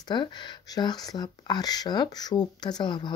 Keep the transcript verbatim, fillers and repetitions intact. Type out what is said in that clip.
Жақсылап аршып, жуып, тазалап.